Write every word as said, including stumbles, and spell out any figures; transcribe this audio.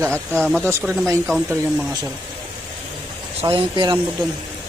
At uh, madalas ko rin na ma-encounter yung mga sir. Sayang yung pera mo dun.